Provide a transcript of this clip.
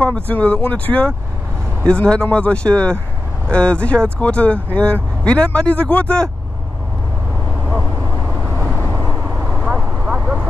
Fahren, beziehungsweise ohne Tür. Hier sind halt nochmal solche Sicherheitsgurte. Wie nennt man diese Gurte?